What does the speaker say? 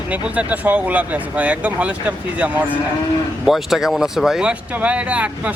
Nipple চারটা সহ গোলাপি আছে ভাই, একদম Holstein Friesian original. বয়সটা কেমন আছে ভাই? বয়সটা ভাই এটা 8 মাস।